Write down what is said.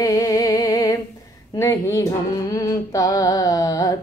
नहीं हमता।